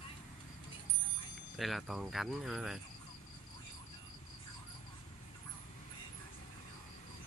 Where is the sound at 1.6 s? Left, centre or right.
Centre.